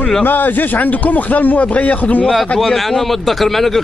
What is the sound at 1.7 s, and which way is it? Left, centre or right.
Speech, left.